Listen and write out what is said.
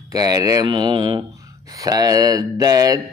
करमु सदत।